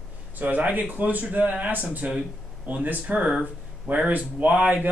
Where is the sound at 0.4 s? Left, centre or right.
Right.